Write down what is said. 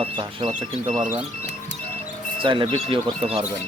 হাঁসের বাচ্চা কিনতে পারবেন, চাইলে বিক্রিও করতে পারবেন।